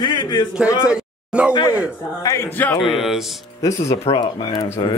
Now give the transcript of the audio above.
Did this, can't take nowhere. Hey, John. Oh, yes. This is a prop, man. So.